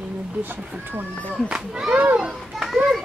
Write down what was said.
An edition for $20.